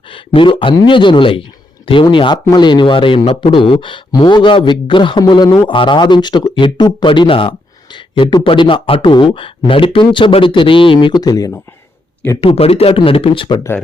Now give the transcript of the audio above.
మీరు అన్యజనులై దేవుని ఆత్మ లేని వారై ఉన్నప్పుడు మూగ విగ్రహములను ఆరాధించుటకు ఎటు పడిన అటు నడిపించబడితిరి మీకు తెలియను. ఎటు పడితే అటు నడిపించబడ్డారు.